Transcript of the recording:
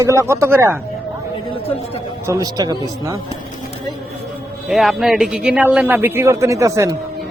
এগুলা কত করে? 40 টাকা পিস না? আপনি এটি কি কিনে আনলেন না বিক্রি করতে নিতেছেন?